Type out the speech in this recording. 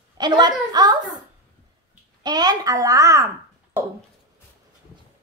And what else? And a lamp.